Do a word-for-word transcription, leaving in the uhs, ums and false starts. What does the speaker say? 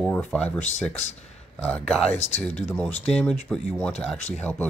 Or five or six uh, guys to do the most damage, but you want to actually help out.